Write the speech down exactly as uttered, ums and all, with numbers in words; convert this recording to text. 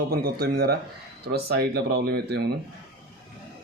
Open करतोय मी जरा, थोडं साईडला प्रॉब्लेम येतोय म्हणून.